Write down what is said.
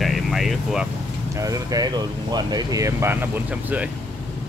Chạy máy phù hợp. Cái đồ nguồn đấy thì em bán là 450.